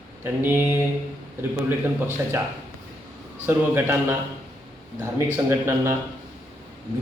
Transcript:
त्यांनी रिपब्लिकन पक्षाच्या सर्व गटांना, धार्मिक संघटनांना.